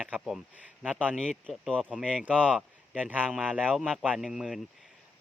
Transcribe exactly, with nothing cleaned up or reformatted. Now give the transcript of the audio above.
นะครับผมณตอนนี้ตัวผมเองก็เดินทางมาแล้วมากกว่า หมื่น